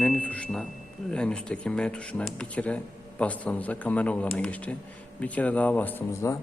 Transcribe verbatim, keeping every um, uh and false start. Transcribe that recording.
Menü tuşuna, en üstteki M tuşuna bir kere bastığımızda kamera moduna geçti. Bir kere daha bastığımızda.